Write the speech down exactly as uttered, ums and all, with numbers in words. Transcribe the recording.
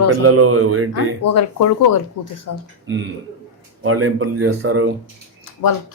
పిల్లలు ఏంటి? ఒకరి కొడుకు, ఒకరి కూతురు సార్. ఉమ్. వాళ్ళు ఏం పనులు చేస్తారు? వాళ్ళు.